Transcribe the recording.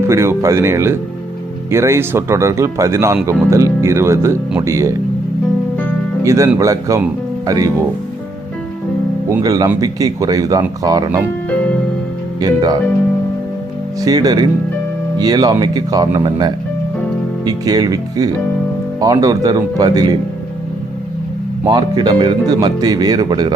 பிரிவு 17, இறை சொற்றொடர்கள் 14 முதல் 20 முடிய. இதன் விளக்கம் அறிவோம். உங்கள் நம்பிக்கை குறைவுதான் காரணம் என்றார். சீடரின் இயலாமைக்கு காரணம் என்ன? இக்கேள்விக்கு ஆண்டவர் தரும் பதிலில் மார்க்கிடமிருந்து மத்தேயு வேறுபடுகிறார்.